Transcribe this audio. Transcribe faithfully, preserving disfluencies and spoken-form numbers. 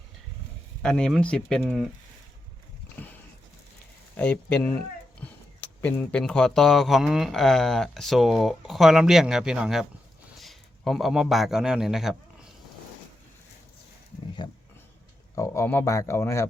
อันนี้มันสิเป็น ไอเป็น เป็นเป็นคอต่อของอ่าโซ่ข้อลำเลียงครับพี่น้องครับ ผมเอามาบากเอาแนวนี้นะครับ นี่ครับ เอาเอามาบากเอานะครับ